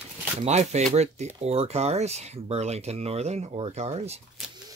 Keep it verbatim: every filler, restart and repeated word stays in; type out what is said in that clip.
And my favorite, the ore cars, Burlington Northern ore cars.